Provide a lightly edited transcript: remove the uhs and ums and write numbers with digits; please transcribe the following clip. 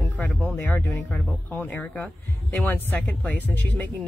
Incredible, and they are doing incredible. Paul and Erica, they won second place, and she's making